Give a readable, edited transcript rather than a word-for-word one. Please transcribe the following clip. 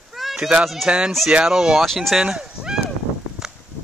2010, Seattle, Washington.